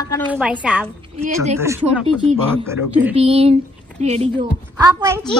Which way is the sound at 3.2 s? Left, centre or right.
Centre.